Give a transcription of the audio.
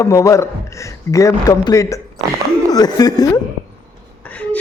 Over, game complete.